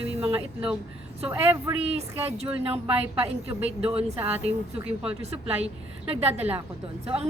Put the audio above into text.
Yung mga itlog. So every schedule ng may pa-incubate doon sa ating Suking Poultry Supply, nagdadala ako doon. So ang